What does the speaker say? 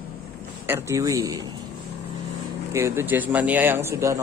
RDW. Oke, itu Jazzmania yang sudah.